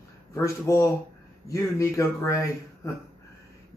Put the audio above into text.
First of all, you, Nico Gray,